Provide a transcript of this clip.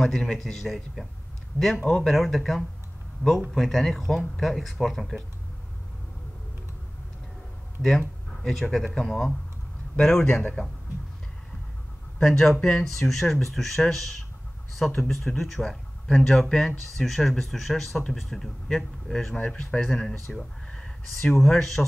Delimited داویتی پێم. دێم ئەوە بەراورد دەکەم بەو point انەی خۆم کە export م کرد. دێم یەکێکە دەکەمەوە، بەراوردیان دەکەم. 55 36 26 122 4، 55 36 26 122، یەک ژمارە پشت فایزە نووسیوە. 38.